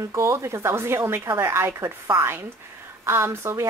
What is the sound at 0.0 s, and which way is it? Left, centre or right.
A woman's voice, right.